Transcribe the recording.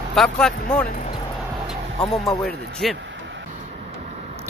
5 o'clock in the morning, I'm on my way to the gym.